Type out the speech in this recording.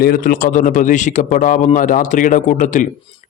ലൈലത്തുൽ ഖദറിന് പ്രതീക്ഷിക്കപ്പെടാവുന്ന രാത്രിയുടെ കൂട്ടത്തിൽ.